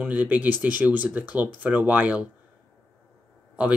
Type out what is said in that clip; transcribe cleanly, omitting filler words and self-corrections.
One of the biggest issues at the club for a while.